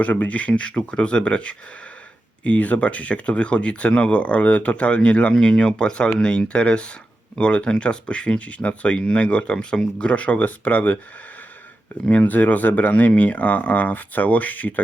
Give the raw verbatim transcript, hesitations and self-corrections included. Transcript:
Żeby dziesięć sztuk rozebrać i zobaczyć, jak to wychodzi cenowo, ale totalnie dla mnie nieopłacalny interes. Wolę ten czas poświęcić na co innego. Tam są groszowe sprawy między rozebranymi a, a w całości.